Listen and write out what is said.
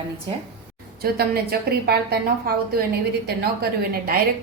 છે. જો તમને ચકરી પાડતા ન ફાવતું હોય ને એવી રીતે ન કરવું હોય ને ડાયરેક્ટ.